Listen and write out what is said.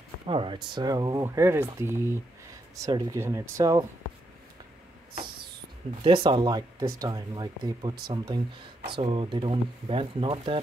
Alright, so here is the certification itself. This I like this time, like they put something so they don't bend, not that.